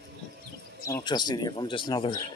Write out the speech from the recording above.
I don't trust any of them. Just another